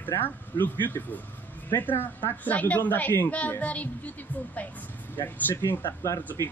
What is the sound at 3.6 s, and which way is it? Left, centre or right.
A woman's voice, left.